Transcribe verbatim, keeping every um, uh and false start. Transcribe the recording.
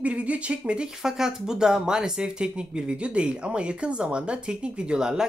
Bir video çekmedik fakat bu da maalesef teknik bir video değil ama yakın zamanda teknik videolarla